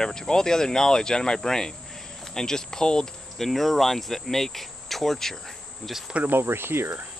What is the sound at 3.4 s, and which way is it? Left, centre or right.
Cricket, centre.